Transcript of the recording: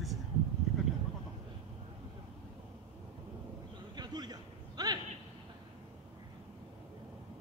Pas content.